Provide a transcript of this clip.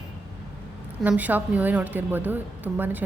ನಮ್ಮ ಶಾಪ್ ನೀವೇ ನೋಡ್ತಿರ್ಬೋದು, ತುಂಬಾ.